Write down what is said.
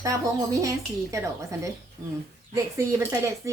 ตาพงบ่มีแห้งสีจะดอกว่าซั่นเด้เลข4มันใส่เลข4